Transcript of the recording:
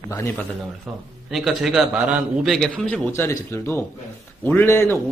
많이 받으려고 해서. 그러니까 제가 말한 500에 35짜리 집들도 원래는.